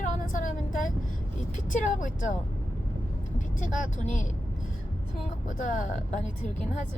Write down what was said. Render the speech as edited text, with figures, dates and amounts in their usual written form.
하는 사람인데 이 PT를 하고 있죠. PT가 돈이 생각보다 많이 들긴 하지.